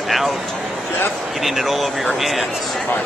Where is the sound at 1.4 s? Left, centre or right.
Centre.